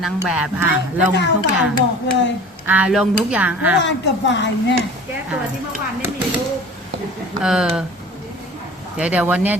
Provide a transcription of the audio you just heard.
นางแบบอ่ะ ลงทุกอย่าง บอกเลย อ่ะลงทุกอย่าง เมื่อ อ่ะ วานเกือบบ่ายเนี่ย แก้ตัวที่เมื่อวานไม่มีรูป เออ เดี๋ยววันเนี้ย